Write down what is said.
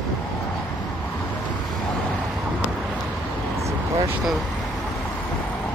Costa.